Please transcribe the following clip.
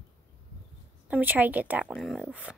Let me try to get that one to move.